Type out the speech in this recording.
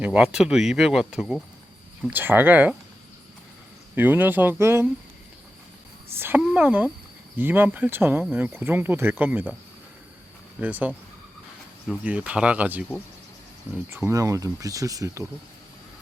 와트도 200와트고 좀 작아요. 요 녀석은 3만원, 28,000원, 그 정도 될 겁니다. 그래서 여기에 달아가지고 조명을 좀 비칠 수 있도록.